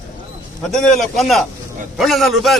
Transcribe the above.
18,100, 200 రూపాయలు.